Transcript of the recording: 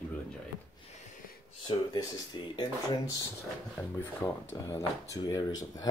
You will enjoy it. So this is the entrance, and we've got like two areas of the